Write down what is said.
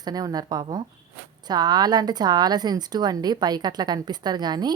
ఉన్నారు పాపం. చాలా అంటే చాలా సెన్సిటివ్ అండి. పైకి అట్లా కనిపిస్తారు కానీ.